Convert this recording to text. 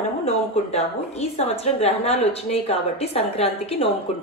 మనము నోముకుంటాము. ఈ సంవత్సరం గ్రహణాలు వచ్చినాయి కాబట్టి సంక్రాంతికి నోముకుంటాము.